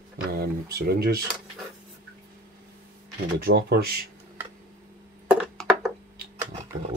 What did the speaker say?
Syringes, the droppers, a bottle.